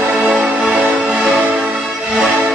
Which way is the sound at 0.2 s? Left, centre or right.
Centre.